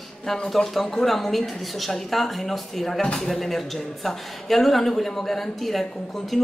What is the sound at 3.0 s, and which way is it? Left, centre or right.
Speech, centre.